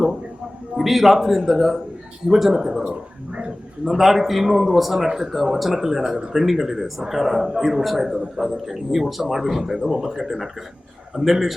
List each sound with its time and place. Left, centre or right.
0.8 s a man's voice: centre
2.8 s speech: right
3.8 s a man's voice: centre